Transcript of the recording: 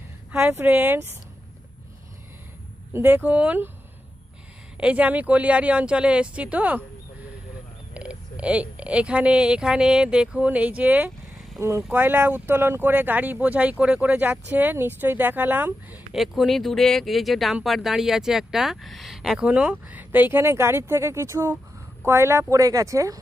Hi friends, দেখুন এই যে আমি কলিয়ারি অঞ্চলে এসেছি। তো এখানে এখানে দেখুন এই যে কয়লা উত্তোলন করে গাড়ি বোঝাই করে করে যাচ্ছে, নিশ্চয়ই দেখালাম এক্ষুনি। দূরে এই যে ডাম্পার দাঁড়িয়ে আছে একটা এখনও। তো এইখানে গাড়ির থেকে কিছু কয়লা পড়ে গেছে।